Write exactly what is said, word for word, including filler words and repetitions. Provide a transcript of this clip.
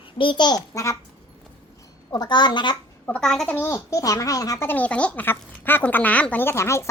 บี เจ นะครับ อุปกรณ์นะครับ อุปกรณ์ก็จะมีที่แถมมาให้นะครับ ก็จะมีตัวนี้นะครับผ้าคลุมกันน้ำตัวนี้จะแถมให้